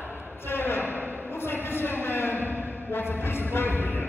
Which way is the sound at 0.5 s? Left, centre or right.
Left.